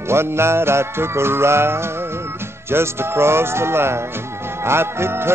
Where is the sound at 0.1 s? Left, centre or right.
Right.